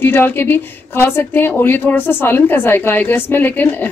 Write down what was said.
डाल के भी खा सकते हैं और ये थोड़ा सा सालन का जायका आएगा इसमें, लेकिन।